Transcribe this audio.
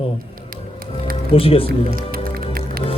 모시겠습니다.